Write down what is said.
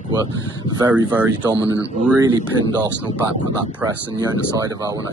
Were very, very dominant, really pinned Arsenal back with that press, and Jonas Eidevall, when I